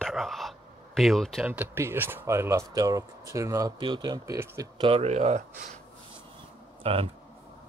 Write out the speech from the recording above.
Beauty and the Beast. I love the original Beauty and Beast Victoria. And